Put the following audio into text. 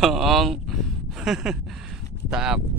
Mantap.